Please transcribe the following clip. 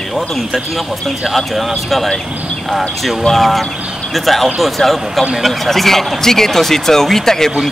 我都毋知怎样予算车啊，就人啊，出来啊招啊，你知后倒车都无够免车。这个就是做 VTEC 的问。